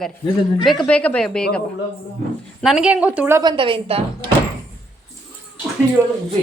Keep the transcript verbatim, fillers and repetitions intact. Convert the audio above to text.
ಬೇಗ ಬೇಗ ಬೇಗ ಬೇಗ ಬಾ. ನನಗೆ ಹೆಂಗ್ ಗೊತ್ತು ಹುಳ ಬಂದವೆ ಅಂತ?